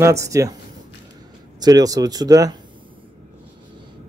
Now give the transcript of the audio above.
15 целился вот сюда.